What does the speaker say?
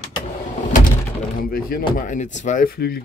Dann haben wir hier nochmal eine zweiflügelige.